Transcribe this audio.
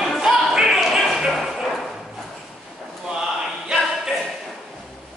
Guaiate!